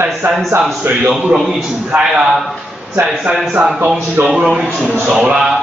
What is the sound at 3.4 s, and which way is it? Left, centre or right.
A man's voice, centre.